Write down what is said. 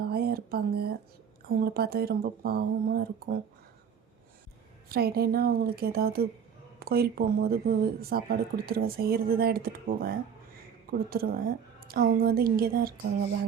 ஆயா இருப்பாங்க. அவங்கள பார்த்தாவே ரொம்ப பாவமாக இருக்கும். ஃப்ரைடேனால் அவங்களுக்கு ஏதாவது கோயில் போகும்போது சாப்பாடு கொடுத்துருவேன். செய்கிறது தான் எடுத்துகிட்டு போவேன், கொடுத்துருவேன். அவங்க வந்து இங்கே தான் இருக்காங்க.